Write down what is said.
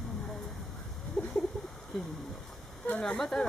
Qué loco. No me va a matar.